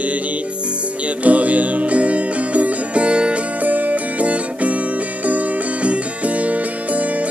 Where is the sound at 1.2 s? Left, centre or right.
Right.